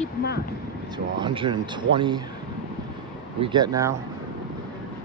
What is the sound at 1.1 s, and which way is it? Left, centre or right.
Speech, centre.